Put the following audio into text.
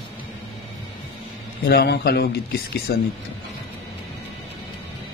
Kailangan kalugit kiskisan ito.